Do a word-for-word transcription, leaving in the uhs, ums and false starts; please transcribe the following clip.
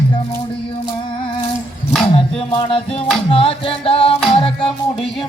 முடியுமா? மனசு மனசு ஒன்னா சேர்ந்தா மறக்க முடியும்.